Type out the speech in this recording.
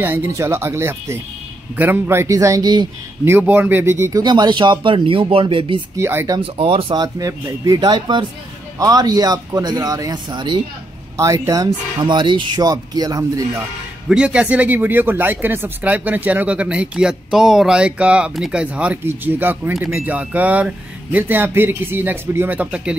आएंगी इंशाल्लाह अगले हफ्ते, गर्म वैरायटीज़ आएंगी new born baby की, क्योंकि हमारे शॉप पर new born babies की आइटम्स और साथ में बेबी डायपर्स और ये आपको नज़र आ रहे हैं सारी आइटम्स हमारी शॉप की अल्हम्दुलिल्लाह। वीडियो कैसी लगी, वीडियो को लाइक करें, सब्सक्राइब करें चैनल को अगर नहीं किया तो राय का अपनी का इजहार कीजिएगा कमेंट में जाकर। मिलते हैं फिर किसी नेक्स्ट वीडियो में, तब तक के लिए।